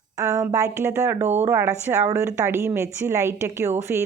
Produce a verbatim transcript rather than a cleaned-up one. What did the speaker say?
ബാക്കിലത്തെ ഡോറും അടച്ച് അവിടെ ഒരു തടിയും വെച്ച് ലൈറ്റൊക്കെ ഓഫ് ചെയ്ത്.